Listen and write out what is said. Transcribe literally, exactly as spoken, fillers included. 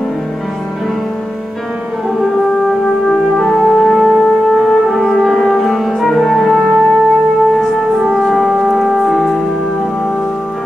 (no speech)